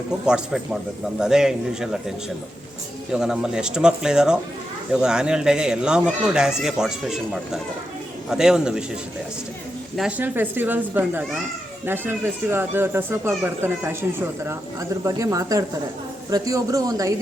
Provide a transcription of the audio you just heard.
Participate ಮಾಡಬೇಕು. ನಮ್ದು ಅದೇ ಇಂಡಿವಿಜುವಲ್ ಅಟೆನ್ಷನ್ನು. ಇವಾಗ ನಮ್ಮಲ್ಲಿ ಎಷ್ಟು ಮಕ್ಕಳಿದಾರೋ, ಇವಾಗ ಆ್ಯನ್ಯುವಲ್ ಡೇಗೆ ಎಲ್ಲ ಮಕ್ಕಳು ಡ್ಯಾನ್ಸ್ಗೆ ಪಾರ್ಟಿಸಿಪೇಷನ್ ಮಾಡ್ತಾ ಇದ್ದಾರೆ. ಅದೇ ಒಂದು ವಿಶೇಷತೆ ಅಷ್ಟೇ. ನ್ಯಾಷನಲ್ ಫೆಸ್ಟಿವಲ್ಸ್ ಬಂದಾಗ, ನ್ಯಾಷನಲ್ ಫೆಸ್ಟಿವಲ್ ಅದು ಡ್ರೆಸ್ಅಪ್ ಆಗಿ ಬರ್ತಾನೆ ಫ್ಯಾಷನ್ ಶೋ ಥರ. ಅದ್ರ ಬಗ್ಗೆ ಮಾತಾಡ್ತಾರೆ ಪ್ರತಿಯೊಬ್ಬರು ಒಂದು 5.